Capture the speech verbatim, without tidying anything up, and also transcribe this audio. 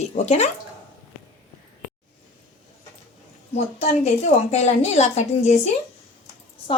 ఓకేనా? మొత్తానికైతే వంకాయలన్నీ ఇలా కటింగ్ చేసి.